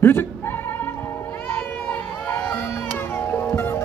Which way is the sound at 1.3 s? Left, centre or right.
Centre.